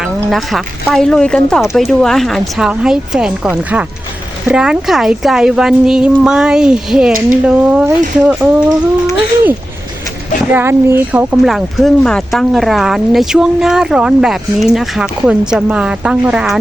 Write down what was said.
นะคะ ไปลุยกันต่อไปดูอาหารเช้าให้แฟนก่อนค่ะ ร้านขายไก่วันนี้ไม่เห็นเลยเธอเอ้ย ร้านนี้เขากำลังเพิ่งมาตั้งร้านในช่วงหน้าร้อนแบบนี้นะคะ คนจะมาตั้งร้าน